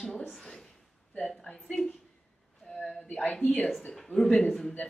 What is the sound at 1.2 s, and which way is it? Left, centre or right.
Speech, left.